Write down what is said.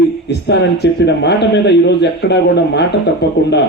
ఇస్తానని చెప్పిన మాట మీద ఈరోజు ఎక్కడా కూడా మాట తప్పకుండా.